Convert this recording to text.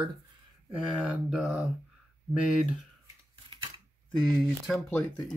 And made the template that